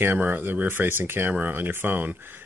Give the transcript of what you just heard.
Camera, the rear-facing camera on your phone.